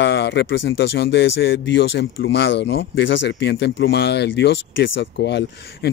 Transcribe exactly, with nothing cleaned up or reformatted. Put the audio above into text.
Representación de ese dios emplumado, ¿no? De esa serpiente emplumada del dios Quetzalcóatl.